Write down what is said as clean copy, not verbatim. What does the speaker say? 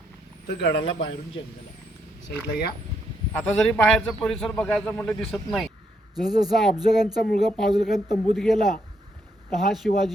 तर गडाला बाहेरून जंगल आहे. साईडला या. आता जरी बाहेरचा परिसर बघायचा म्हटलं दिसत नाही. जसं जसं अफजलखानचा मुलगा फाजल खान तंबूत गेला तर हा शिवाजी.